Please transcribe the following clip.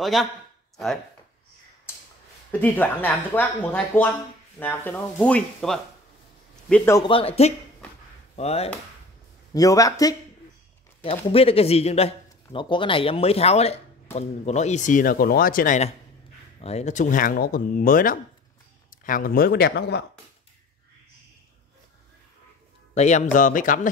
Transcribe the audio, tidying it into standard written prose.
Các bác nhá. Đấy. Cứ thi thoảng làm cho các bác một hai con, làm cho nó vui các bạn. Biết đâu các bác lại thích. Đấy. Nhiều bác thích. Em không biết được cái gì nhưng đây, nó có cái này em mới tháo đấy. Còn của nó EC là của nó trên này này. Đấy, nói chung hàng nó còn mới lắm. Hàng còn mới còn đẹp lắm các bạn. Đây em giờ mới cắm đây.